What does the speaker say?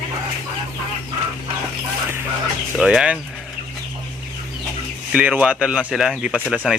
So ayan. Clear water lang sila, hindi pa sila sanay.